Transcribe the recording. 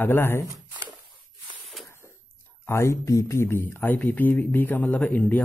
अगला है IPPB। IPPB का मतलब है इंडिया।